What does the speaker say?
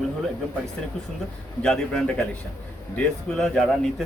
হলো একদম পাকিস্তানি খুব সুন্দর জাদি ব্র্যান্ডের কালেকশন। ড্রেসগুলো যারা নিতে